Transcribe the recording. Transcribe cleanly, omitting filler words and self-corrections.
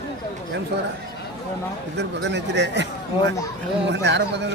ఏం సోరా, ఇద్దరు పొద్దున్న ఇచ్చిరే.